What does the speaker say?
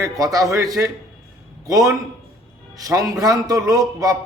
কথা হয়েছে, কোন সম্ভ্রান্ত লোক বা।